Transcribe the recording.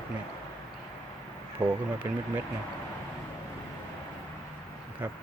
เนี่ย โผล่ขึ้นมาเป็นเม็ดๆนะ ครับ